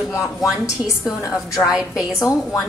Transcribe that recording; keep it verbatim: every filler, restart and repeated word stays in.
You want one teaspoon of dried basil, one